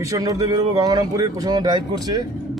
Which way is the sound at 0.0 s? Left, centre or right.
Centre.